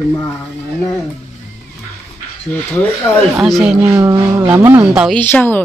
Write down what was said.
À, là muốn tàu ít sao.